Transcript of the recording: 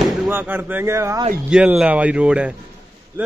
धुआं कर देंगे। हाँ ये ले भाई रोड है।